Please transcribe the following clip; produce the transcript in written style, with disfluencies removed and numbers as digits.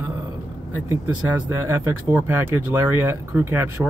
I think this has the FX4 package, Lariat, crew cab, short